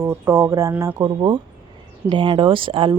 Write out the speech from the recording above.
টক রান্না করব, ঢেঁড়স আলু।